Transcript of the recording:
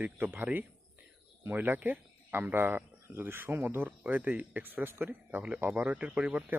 অতিরিক্ত ভারী মহিলাকে আমরা যদি সুমধুর ওয়েতেই এক্সপ্রেস করি, তাহলে ওভারওয়েটের পরিবর্তে।